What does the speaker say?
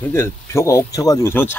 이제 벼가 엎쳐가지고 저.